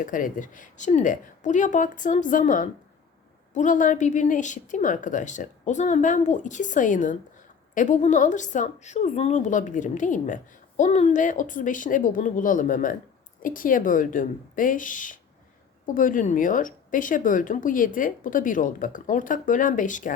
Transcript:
Karedir. Şimdi buraya baktığım zaman buralar birbirine eşit değil mi arkadaşlar? O zaman ben bu iki sayının EBOB'unu alırsam şu uzunluğu bulabilirim değil mi? 10'un ve 35'in EBOB'unu bulalım hemen. 2'ye böldüm 5. Bu bölünmüyor. 5'e böldüm. Bu 7. Bu da 1 oldu bakın. Ortak bölen 5 geldi.